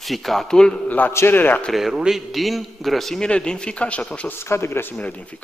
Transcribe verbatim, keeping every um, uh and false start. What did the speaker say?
Ficatul la cererea creierului din grăsimile din ficat și atunci o să scadă grăsimile din ficat.